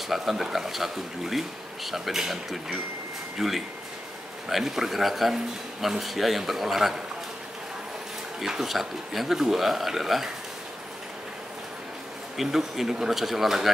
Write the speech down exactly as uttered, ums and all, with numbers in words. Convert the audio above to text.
Selatan dari tanggal satu Juli sampai dengan tujuh Juli. Nah, ini pergerakan manusia yang berolahraga. Itu satu. Yang kedua adalah induk-induk organisasi olahraga.